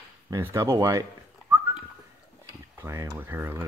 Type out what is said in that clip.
Miss Double White. She's playing with her a little.